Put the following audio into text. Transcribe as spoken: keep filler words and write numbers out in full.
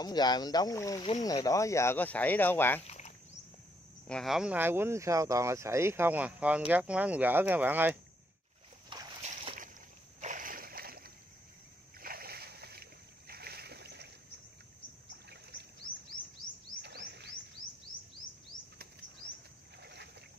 Hổng gài mình đóng quýnh này đó giờ có sảy đâu các bạn. Mà hôm nay quýnh sao toàn là sảy không à. Thôi gắt máy mình gỡ các bạn ơi.